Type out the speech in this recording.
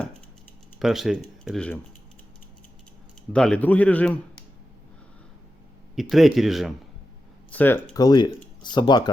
Перший режим. Далі другий режим. І третій режим. Це коли собака.